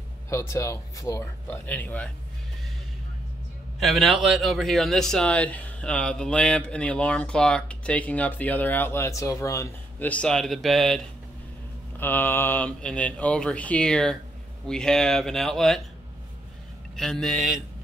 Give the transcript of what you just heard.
hotel floor. But anyway, have an outlet over here on this side, the lamp and the alarm clock taking up the other outlets over on this side of the bed. And then over here we have an outlet, and then